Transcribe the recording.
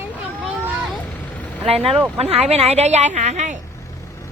อะไรนะลูก มันหายไปไหน เดี๋ยวยายหาให้